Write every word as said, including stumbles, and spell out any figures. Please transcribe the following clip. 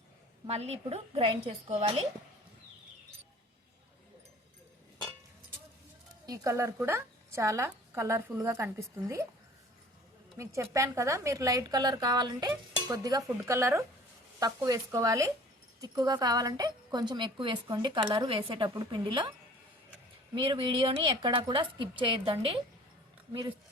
మళ్ళీ ఇప్పుడు గ్రైండ్ చేసుకోవాలి. ఈ కలర్ కూడా చాలా కలర్ఫుల్గా కనిపిస్తుంది. మీకు చెప్పాను కదా, మీరు లైట్ కలర్ కావాలంటే కొద్దిగా ఫుడ్ కలరు తక్కువ వేసుకోవాలి, తిక్కుగా కావాలంటే కొంచెం ఎక్కువ వేసుకోండి కలరు వేసేటప్పుడు పిండిలో. మీరు వీడియోని ఎక్కడా కూడా స్కిప్ చేయొద్దండి. మీరు.